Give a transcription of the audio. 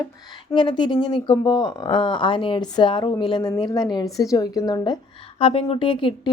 ഇങ്ങനെ തിരിഞ്ഞ് നിൽക്കുമ്പോൾ ആ നേഴ്സ്, ആ റൂമിൽ നിന്നിരുന്ന നേഴ്സ് ചോദിക്കുന്നുണ്ട്, ആ പെൺകുട്ടിയെ കിട്ടി?